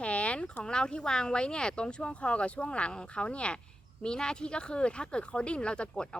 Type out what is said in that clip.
ขนของเราที่วางไว้เนี่ยตรงช่วงคอกับช่วงหลังของเขาเนี่ยมีหน้าที่ก็คือถ้าเกิดเขาดิ้นเราจะกดเอา